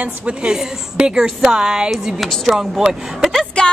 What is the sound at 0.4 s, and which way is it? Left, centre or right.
A woman's voice, centre.